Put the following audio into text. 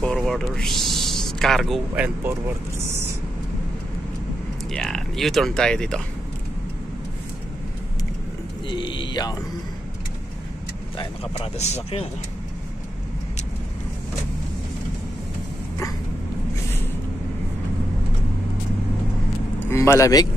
Forwarders, cargo and forwarders. Yan, U-turn tayo dito. Yan. Tayo nakaparada sa sasakyan. Ano? Malamig.